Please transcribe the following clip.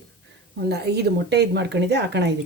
ಒಂದು 5 ಮೊಟ್ಟೆ ಇದು ಮಾಡ್ಕೊಂಡಿದ್ದೆ, ಹಾಕೋಣ ಇದಕ್ಕೆ.